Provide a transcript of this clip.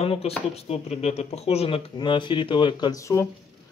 А ну-ка, стоп, стоп, ребята. Похоже на ферритовое кольцо.